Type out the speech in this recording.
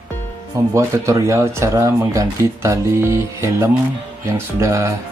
Membuat tutorial cara mengganti tali helm yang sudah